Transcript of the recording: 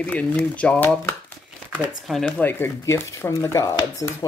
Maybe a new job that's kind of like a gift from the gods is what.